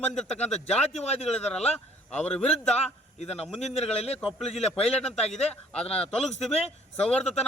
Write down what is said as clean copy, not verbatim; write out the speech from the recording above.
ಬಂದಿರತಕ್ಕಂಥ ಜಾತಿವಾದಿಗಳಿದಾರಲ್ಲ, ಅವರ ವಿರುದ್ಧ ಇದನ್ನು ಮುಂದಿನ ದಿನಗಳಲ್ಲಿ ಕೊಪ್ಪಳ ಜಿಲ್ಲೆ ಪೈಲಟ್ ಅಂತಾಗಿದೆ, ಅದನ್ನು ತೊಲಗಿಸ್ತೀವಿ. ಸೌಹಾರ್ದತನ.